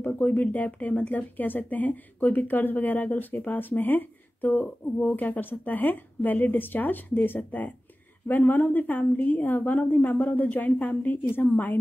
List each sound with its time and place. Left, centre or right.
0.0 s speech: left